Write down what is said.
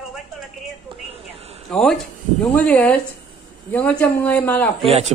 Roberto le críe su niña. Oye, yo no dije eso. Yo no sé mujer mala fe.